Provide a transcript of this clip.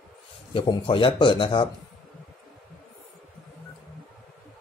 เดี๋ยวผมขออนุญาตเปิดนะครับ